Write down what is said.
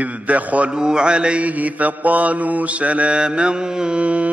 إذ دخلوا عليه فقالوا سلاما.